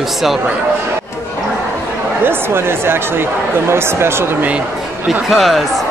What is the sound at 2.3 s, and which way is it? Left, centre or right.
Speech, right.